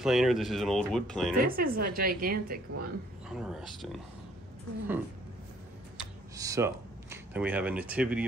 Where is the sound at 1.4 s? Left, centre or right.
Right.